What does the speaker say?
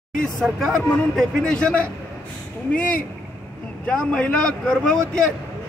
ही सरकार म्हणून डेफिनेशन आहे. तुम्ही ज्या महिला गर्भवती आहेत.